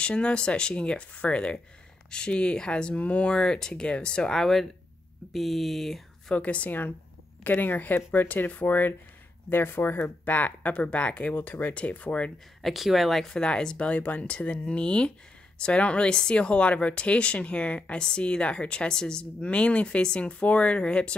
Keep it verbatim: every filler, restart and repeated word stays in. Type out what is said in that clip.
Though, so that she can get further. She has more to give. So I would be focusing on getting her hip rotated forward, therefore her back, upper back able to rotate forward. A cue I like for that is belly button to the knee. So I don't really see a whole lot of rotation here. I see that her chest is mainly facing forward, her hips